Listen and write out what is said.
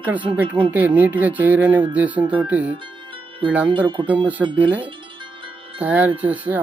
వర్కర్స్ని పెట్టుకుంటే నీట్గా చేయరనే ఉద్దేశంతో వీళ్ళందరూ కుటుంబ సభ్యులే తయారు చేసి.